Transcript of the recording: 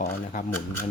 นะครับ หมุน